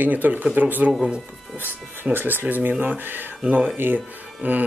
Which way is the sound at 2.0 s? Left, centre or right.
Right.